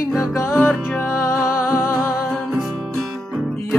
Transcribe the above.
Na guardians.